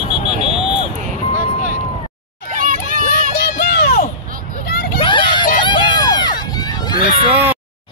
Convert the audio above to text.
Yes, sir.